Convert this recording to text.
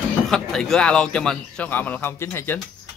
Thích thì cứ alo cho mình, số điện thoại mình là 0929.